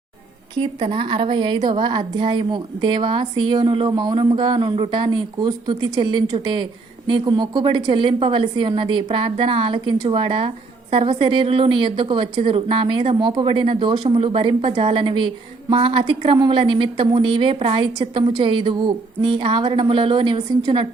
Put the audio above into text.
కీర్తన 65వ అధ్యాయము. దేవా, సీయోనులో మౌనముగా నుండుట నీకు స్తుతి చెల్లించుటే, నీకు మొక్కుబడి చెల్లింపవలసి ఉన్నది. ప్రార్థన ఆలకించువాడా, సర్వశరీరులు నీ యొద్దకు వచ్చెదరు. నా మీద మోపబడిన దోషములు భరింపజాలనివి. మా అతిక్రమముల నిమిత్తము నీవే ప్రాయశ్చిత్తము చేయుదువు. నీ ఆవరణములలో నివసించునట్లు.